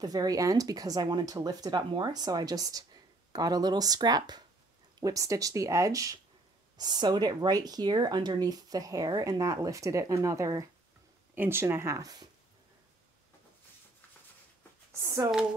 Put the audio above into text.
The very end, because I wanted to lift it up more, so I just got a little scrap, whipstitched the edge, sewed it right here underneath the hair, and that lifted it another inch and a half. So